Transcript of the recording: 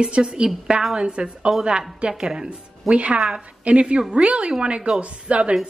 It's just, it balances all that decadence we have. And if you really want to go Southern